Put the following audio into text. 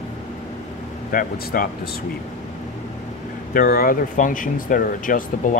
That would stop the sweep. There are other functions that are adjustable